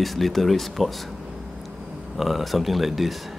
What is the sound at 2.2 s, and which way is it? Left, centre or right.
Speech, centre.